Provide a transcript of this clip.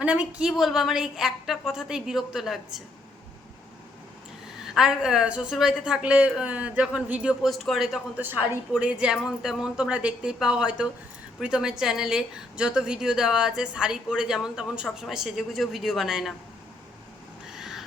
মানে আমি কি বলবো, আমার এই একটা কথাতেই বিরক্ত লাগছে। আর শ্বশুরবাড়িতে থাকলে যখন ভিডিও পোস্ট করে তখন তো শাড়ি পরে যেমন তেমন তোমরা দেখতেই পাও হয়তো প্রীতমের চ্যানেলে যত ভিডিও দেওয়া আছে, শাড়ি পরে যেমন তেমন সবসময় সেজে গুজেও ভিডিও বানায় না।